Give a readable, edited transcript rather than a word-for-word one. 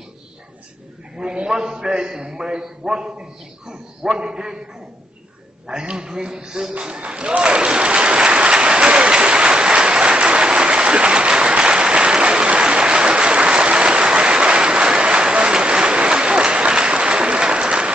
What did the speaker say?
You must bear in mind what is the truth. What did they do? Are you doing the same thing? No.